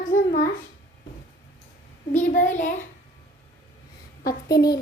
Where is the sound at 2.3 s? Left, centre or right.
Left.